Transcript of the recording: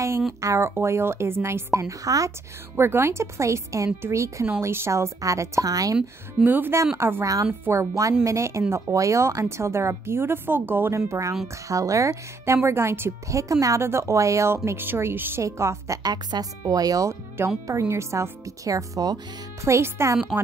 Our oil is nice and hot. We're going to place in 3 cannoli shells at a time. Move them around for 1 minute in the oil until they're a beautiful golden brown color. Then we're going to pick them out of the oil. Make sure you shake off the excess oil. Don't burn yourself, be careful. Place them on